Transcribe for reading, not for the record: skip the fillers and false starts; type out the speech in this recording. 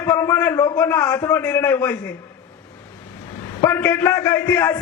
પ્રમાણે લોકોના હાથનો નિર્ણય હોય છે. પણ કેટલાક ઐતિહાસિક